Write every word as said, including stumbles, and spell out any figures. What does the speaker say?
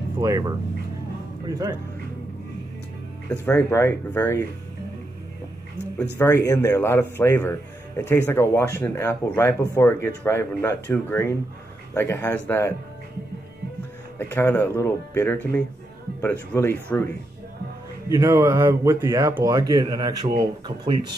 Flavor. What do you think? It's very bright, very, it's very in there, a lot of flavor. It tastes like a Washington apple right before it gets ripe and not too green. Like it has that, that kind of little bitter to me, but it's really fruity. You know, uh, with the apple, I get an actual complete